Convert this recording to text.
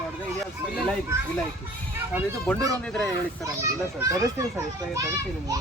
ಮಾಡಿದೆ. ಇದು ಯಾವ್ದು ಸರ್? ವಿಲಾಯಿತಿ. ವಿಲಾಯಿತಿ. ಅದು ಇದು ಬಂಡೂರು ಒಂದಿದ್ರೆ ಹೇಳಿ ಸರ್ ನಮಗೆ. ಇಲ್ಲ ಸರ್, ತರಿಸ್ತೀನಿ ಸರ್, ಇಷ್ಟಾಗಿ ತರಿಸ್ತೀನಿ.